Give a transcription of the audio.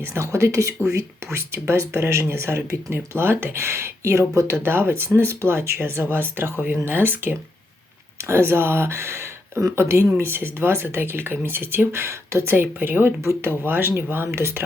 Знаходитесь у відпустці без збереження заробітної плати, і роботодавець не сплачує за вас страхові внески за один місяць, два, за декілька місяців, то цей період, будьте уважні, вам до